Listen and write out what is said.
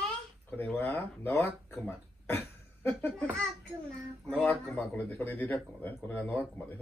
これはノアクマ。ノアクマ、これで、これリラックマだよ。これはノアクマだよ。